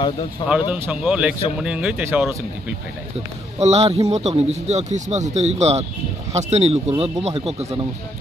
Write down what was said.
Haradhan Songho Lake Chomoni wngwi teisa oro chwng kiphil phainai. O lahar himbotok ni bisingtwi o Christmas tei hasteni lukurokno bomo hai kok kwchana muchung?